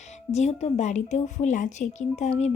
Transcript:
যেহেতু বাড়িতেও ফুল আছে, কিন্তু আমি।